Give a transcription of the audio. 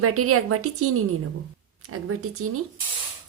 বাটির এক বাটি চিনি নিয়ে নেবো, এক বাটি চিনি।